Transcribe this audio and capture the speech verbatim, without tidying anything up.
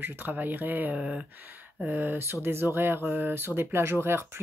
Je travaillerai euh, euh, sur des horaires, euh, sur des plages horaires plus